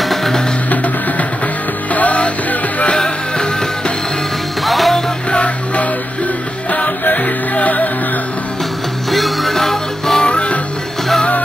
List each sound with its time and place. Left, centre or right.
0.0 s music: centre
2.0 s music: left
3.0 s music: centre
4.6 s music: centre
5.3 s music: left
9.1 s music: centre
10.2 s music: left